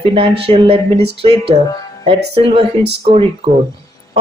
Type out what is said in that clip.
Financial Administrator at Silver Hills, Kozhikode.